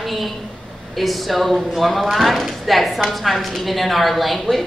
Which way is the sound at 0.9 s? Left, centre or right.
Centre.